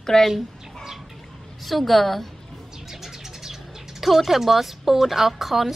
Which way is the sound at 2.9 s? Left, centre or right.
Centre.